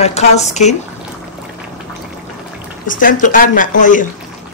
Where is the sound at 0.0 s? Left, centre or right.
Centre.